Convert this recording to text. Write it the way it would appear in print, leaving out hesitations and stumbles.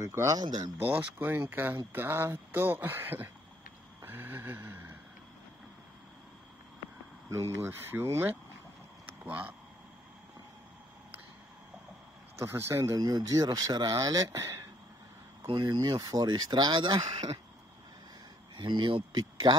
Qua dal bosco incantato, lungo il fiume, qua sto facendo il mio giro serale con il mio fuoristrada, il mio pick-up.